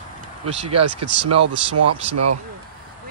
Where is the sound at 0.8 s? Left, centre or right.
Right.